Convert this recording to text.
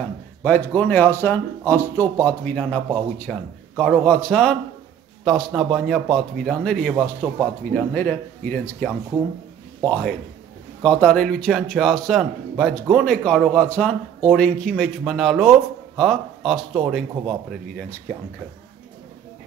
Բայց գոնե հասան Աստծո պատվիրանապահության, կարողացան տասնաբանյա պատվիրանները եւ Աստծո պատվիրանները իրենց կյանքում պահել։ Կատարելության չհասան, բայց գոնե կարողացան օրենքի մեջ մնալով, հա, Աստծո օրենքով ապրել իրենց կյանքը։